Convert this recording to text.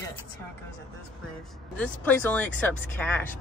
Get tacos at this place. This place only accepts cash.